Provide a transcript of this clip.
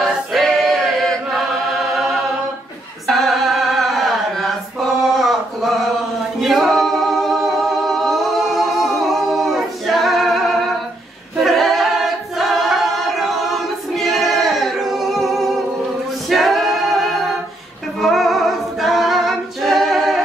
Сина. Зараз поклонюся, пред царом змируся, воздам честь.